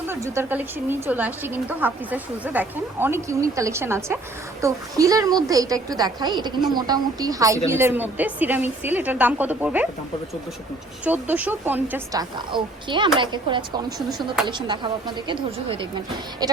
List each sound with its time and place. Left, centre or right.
0.1 s a woman's voice: centre
11.0 s a woman's voice: centre